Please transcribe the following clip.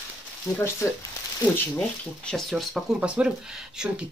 Мне кажется, очень мягкий. Сейчас все распакуем, посмотрим. Девчонки,